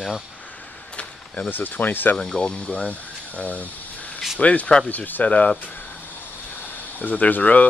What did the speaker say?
Now, and this is 27 Goldenglen. The way these properties are set up is that there's a row